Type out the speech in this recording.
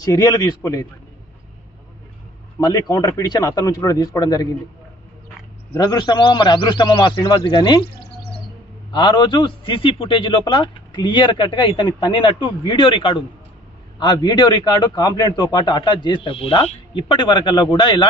చర్యలు తీసుకోలేదు. మళ్ళీ కౌంటర్ పిటిషన్ అతని నుంచి కూడా తీసుకోవడం జరిగింది. దురదృష్టమో మరి అదృష్టమో మా శ్రీనివాస్ కానీ ఆ రోజు సీసీ ఫుటేజ్ లోపల క్లియర్ కట్గా ఇతన్ని తన్నినట్టు వీడియో రికార్డు ఉంది. ఆ వీడియో రికార్డు కంప్లైంట్తో పాటు అటాచ్ చేస్తే కూడా ఇప్పటి వరకల్లా కూడా ఎలా.